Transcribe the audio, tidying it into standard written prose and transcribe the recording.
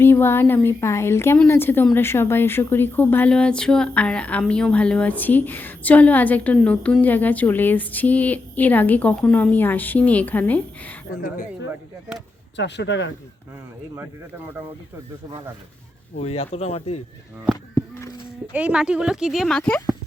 Everyone, আমি পায়েল। কেমন আছো তোমরা সবাই? আশা করি খুব ভালো আছো আর আমিও ভালো আছি। চলো আজ একটা নতুন জায়গায় চলে এসেছি। এর আগে কখনো আমি আসিনি এখানে। এই মাটিটাতে 400 টাকা আর কি। এই মাটিটাতে মোটামুটি 1400 মাল আছে। ওই এতটা মাটি। এই মাটিগুলো কি দিয়ে মাখে?